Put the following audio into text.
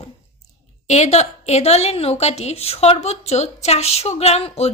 এ দলের নৌকাটি সর্বোচ্চ 400 গ্রাম।